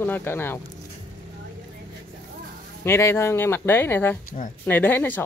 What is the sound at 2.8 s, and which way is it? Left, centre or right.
Speech, centre.